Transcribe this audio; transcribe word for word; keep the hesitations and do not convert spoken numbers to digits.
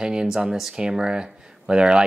Opinions on this camera, whether I like